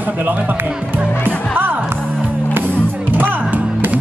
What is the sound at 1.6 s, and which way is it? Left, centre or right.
Music, right.